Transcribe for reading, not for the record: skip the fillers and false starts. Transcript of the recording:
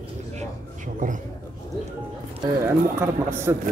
شكرا. Anmuqqar n ɣassad.